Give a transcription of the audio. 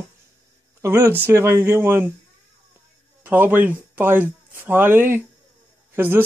I'm going to see if I can get one probably by Friday, because this